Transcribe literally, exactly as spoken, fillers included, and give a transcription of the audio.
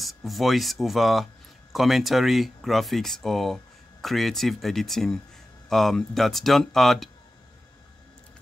Voice over, commentary, graphics, or creative editing um, that don't add.